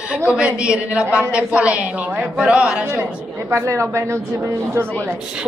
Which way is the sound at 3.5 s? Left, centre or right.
Right.